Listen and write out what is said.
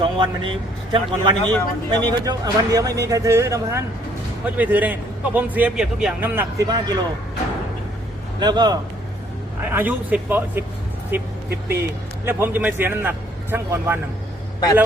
2 วันวันนี้ชั่งก่อนวันอย่างนี้ ไม่มีเขาจะวันเดียวไม่มีใครถือน้ำพันเขาจะไปถือได้ไงก็ผมเสียเปรียบทุกอย่างน้ำหนัก 15 กิโล แล้วก็ อายุ10 ป10 10 10 ปี แล้วผมจะไม่เสียน้ำหนักชั่งก่อนวันหนึ่ง แปด